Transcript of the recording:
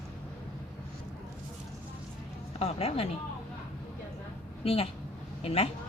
ออกแล้วค่ะนี่ นี่ไง เห็นไหม